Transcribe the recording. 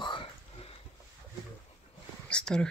Старых.